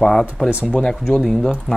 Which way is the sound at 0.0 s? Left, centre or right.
Centre.